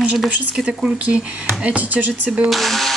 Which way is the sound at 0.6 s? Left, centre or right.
Right.